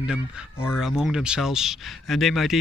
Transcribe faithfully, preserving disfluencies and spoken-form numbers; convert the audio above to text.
Them or among themselves, and they might.